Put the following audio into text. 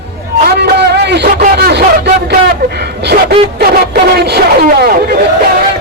আমরা এই সকল ষড়যন্ত্রের সঠিক জবাব দেবো ইনশাআল্লাহ।